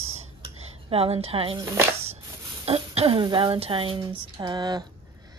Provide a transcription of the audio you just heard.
Valentine's.